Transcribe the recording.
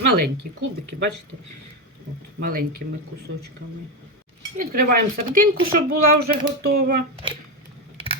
Маленькі кубики, бачите? От, маленькими кусочками. Відкриваємо сардинку, щоб була вже готова.